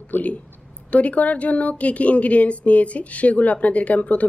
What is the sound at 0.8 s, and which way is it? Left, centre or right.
A woman's voice, left.